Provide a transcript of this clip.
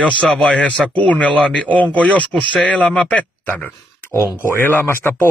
Jossain vaiheessa kuunnellaan, niin onko joskus se elämä pettänyt? Onko elämästä